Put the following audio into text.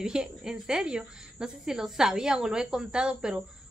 Bien, en serio. No sé si lo sabían o lo he contado, pero